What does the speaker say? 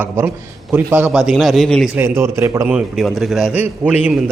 பார்க்க போகிறோம். குறிப்பாக பார்த்தீங்கன்னா ரீ ரிலீஸில் எந்த ஒரு திரைப்படமும் இப்படி வந்திருக்கிறாது. கூலியும் இந்த